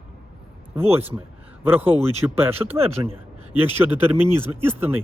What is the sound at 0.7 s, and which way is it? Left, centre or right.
A man's voice, centre.